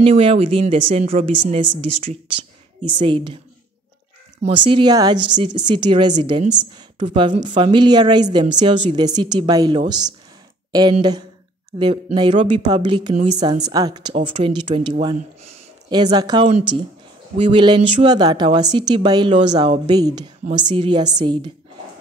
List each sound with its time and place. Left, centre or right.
0.0 s a woman's voice: right
4.4 s a woman's voice: right